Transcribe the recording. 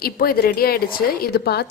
இப்போ இது ரெடி ஆயிடுச்சு. இது பார்த்து.